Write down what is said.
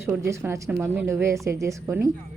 Shoot చేసుకొని వచ్చిన mummy నువ్వే సెట్ చేసుకొని.